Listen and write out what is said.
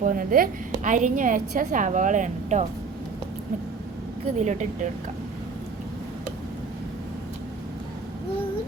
പോകുന്നത് അരിഞ്ഞു വെച്ച സവാളയാണ് കേട്ടോ. നമുക്ക് ഇതിലോട്ട് ഇട്ട് കൊടുക്കാം.